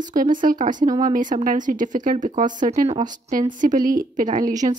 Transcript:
Squamous cell carcinoma may sometimes be difficult because certain ostensibly benign lesions.